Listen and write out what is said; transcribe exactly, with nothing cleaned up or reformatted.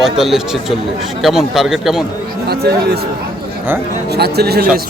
পঁয়তাল্লিশ ছেচল্লিশ। কেমন টার্গেট কেমন? সাতচল্লিশ। হ্যাঁ। সাতচল্লিশ হলে।